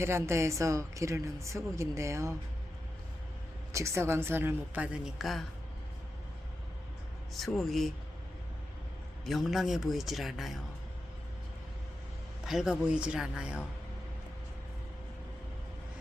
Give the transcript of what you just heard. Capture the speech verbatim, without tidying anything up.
베란다에서 기르는 수국인데요. 직사광선을 못 받으니까 수국이 명랑해 보이질 않아요. 밝아 보이질 않아요.